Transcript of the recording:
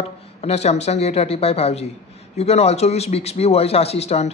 On your Samsung A35 5G. You can also use Bixby voice assistant.